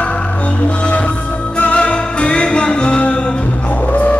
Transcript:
Umasa kahit di pa kayo.